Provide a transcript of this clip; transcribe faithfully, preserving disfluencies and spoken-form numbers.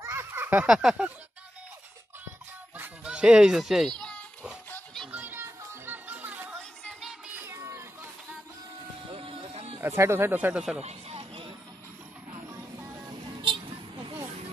সেই হয়েছে সেই। সাইডো সাইডো সাইডো সাইডো।